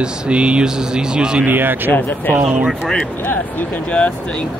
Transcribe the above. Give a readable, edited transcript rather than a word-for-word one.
He's using the actual phone. Work for you. Yes, you can just.